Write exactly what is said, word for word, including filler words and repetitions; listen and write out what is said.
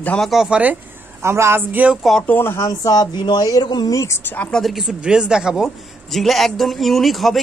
ধামাকা অফারে আমরা আজকেও কটন, হানসা, বিনয় এরকম মিক্সড আপনাদের কিছু ড্রেস দেখাবো, যেগুলো একদম ইউনিক হবে।